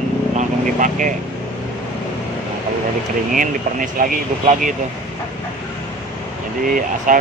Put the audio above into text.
Langsung dipakai. Nah, kalau udah dikeringin, dipernis lagi, hidup lagi itu. Jadi asal